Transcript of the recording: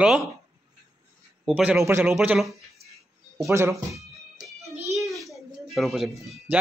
चलो ऊपर चलो, ऊपर चलो, ऊपर चलो, ऊपर चलो, चलो ऊपर चलो। जा।